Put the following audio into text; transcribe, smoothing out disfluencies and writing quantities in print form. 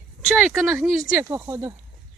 Чайка на гнезде, походу.